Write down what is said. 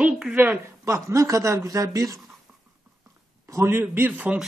Çok güzel. Bak ne kadar güzel bir fonksiyon.